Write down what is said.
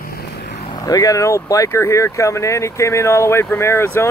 We got an old biker here coming in. He came in all the way from Arizona.